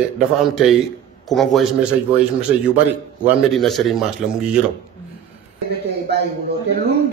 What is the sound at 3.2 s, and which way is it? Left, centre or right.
Speech, centre.